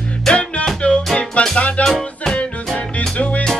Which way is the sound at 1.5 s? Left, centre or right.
Left.